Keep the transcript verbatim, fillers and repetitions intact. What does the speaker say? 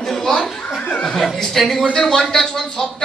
Delwar. He's standing over there, one touch, one soft.